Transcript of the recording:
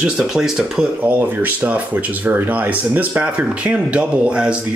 Just a place to put all of your stuff, which is very nice. And this bathroom can double as the